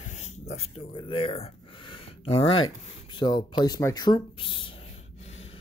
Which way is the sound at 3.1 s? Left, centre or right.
Centre.